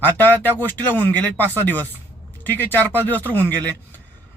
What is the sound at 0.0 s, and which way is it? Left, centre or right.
A man's voice, left.